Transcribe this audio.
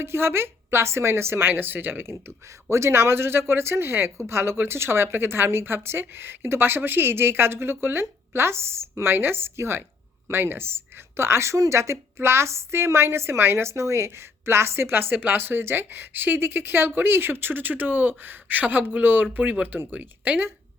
কি হবে? প্লাসে মাইনাসে মাইনাস হয়ে যাবে। কিন্তু ওই যে নামাজ রোজা করেছেন, হ্যাঁ খুব ভালো করেছেন, সবাই আপনাকে ধার্মিক ভাবছে, কিন্তু পাশাপাশি এই যে এই কাজগুলো করলেন, প্লাস মাইনাস কি হয়? মাইনাস। তো আসুন যাতে প্লাসে মাইনাসে মাইনাস না হয়ে প্লাসে প্লাসে প্লাস হয়ে যায়, সেই দিকে খেয়াল করি, এইসব ছোটো ছোটো স্বভাবগুলোর পরিবর্তন করি, তাই না?